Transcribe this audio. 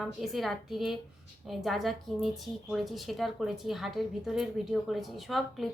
এসে রাত্রিরে যা যা কিনেছি করেছি সেটার করেছি, হাটের ভিতরের ভিডিও করেছি, সব ক্লিপ।